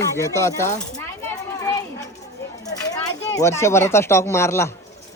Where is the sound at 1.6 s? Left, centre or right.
Centre.